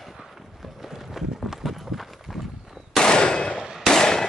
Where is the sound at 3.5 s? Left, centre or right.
Centre.